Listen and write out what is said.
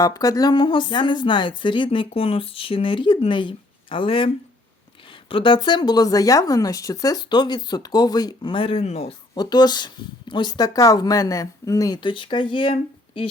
Для мого. Я не знаю, це рідний конус чи не рідний, але продавцем було заявлено, що це 100% меринос. Отож, ось така в мене ниточка є. І